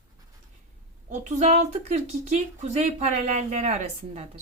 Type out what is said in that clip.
36-42 kuzey paralelleri arasındadır.